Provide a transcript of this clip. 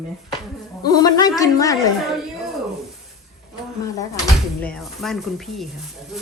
โอ้มันน่ากินมากเลย มาแล้วค่ะมาถึงแล้ว บ้านคุณพี่ค่ะ